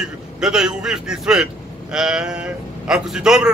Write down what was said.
gledaj u višnji svet. Ako si dobro